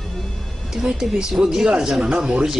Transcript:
Divide. 그거 네가 알잖아. 나 모르지.